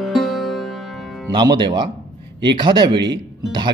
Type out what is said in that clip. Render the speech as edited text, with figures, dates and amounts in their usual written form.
नामदेवा, एखाद्या वेळी.